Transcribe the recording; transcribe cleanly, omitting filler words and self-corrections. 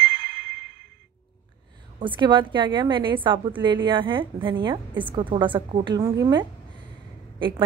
उसके बाद क्या गया, मैंने साबुत ले लिया है धनिया, इसको थोड़ा सा कूट लूँगी मैं। एक।